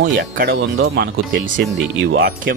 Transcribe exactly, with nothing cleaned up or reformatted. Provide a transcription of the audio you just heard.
ఎక్కడ ఉందో మనకు తెలిసింది. ఈ వాక్యం.